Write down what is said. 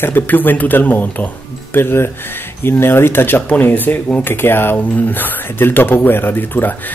Scarpe più vendute al mondo in una ditta giapponese comunque che ha del dopoguerra addirittura.